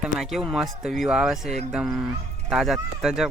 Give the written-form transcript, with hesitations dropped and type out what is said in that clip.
તમે આ કેવું મસ્ત વ્યૂ આવે છે, એકદમ તાજા તજબ.